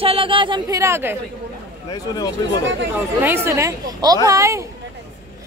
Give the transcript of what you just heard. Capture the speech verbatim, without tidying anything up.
अच्छा लगा, आज हम फिर आ गए। नहीं सुने, वापस बोलो। नहीं सुने। ओ भाई।